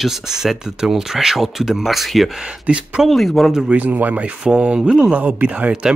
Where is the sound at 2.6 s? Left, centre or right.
Right.